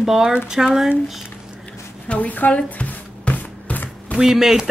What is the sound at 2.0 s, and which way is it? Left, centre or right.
Speech, left.